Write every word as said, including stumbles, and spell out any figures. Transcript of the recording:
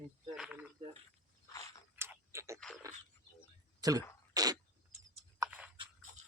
चल.